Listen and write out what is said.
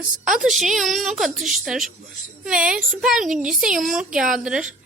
Atışı yumruk atıştır ve süper gücü ise yumruk yağdırır.